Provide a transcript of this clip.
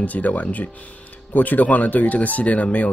级的玩具。过去的话呢，对于这个系列呢，没有。